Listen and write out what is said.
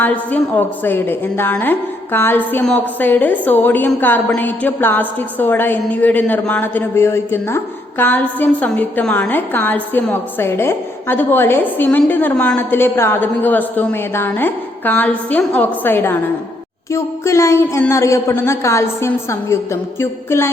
Calcium oxide. എന്താണ്? Calcium oxide sodium carbonate, plastic soda എന്നിവയുടെ നിർമ്മാണത്തിന് ഉപയോഗിക്കുന്ന കാൽസ്യം സംയുക്തമാണ് കാൽസ്യം ഓക്സൈഡ്. അതുപോലെ സിമന്റ് നിർമ്മാണത്തിലെ പ്രാഥമിക വസ്തുവും ഏതാണ്? കാൽസ്യം ഓക്സൈഡാണ്. ക്യുക്ക് ലൈൻ എന്നറിയപ്പെടുന്ന കാൽസ്യം സംയുക്തം. ക്യുക്ക്.